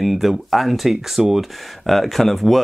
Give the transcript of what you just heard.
the antique sword kind of world.